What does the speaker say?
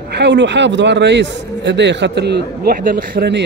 حاولوا حافظوا على الرئيس هذا، خاطر الوحدة الاخرانية.